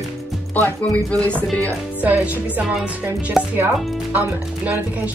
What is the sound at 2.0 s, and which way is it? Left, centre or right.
Music, centre.